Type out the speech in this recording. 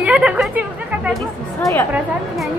Iya, ada gue juga kata Jadi susah ya. Perasaan penyanyi.